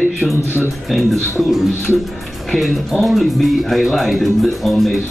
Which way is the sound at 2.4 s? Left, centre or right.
Centre.